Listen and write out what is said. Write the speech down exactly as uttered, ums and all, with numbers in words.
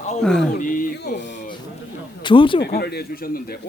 아홉 분이 그 저쪽 대비를 해주셨는데.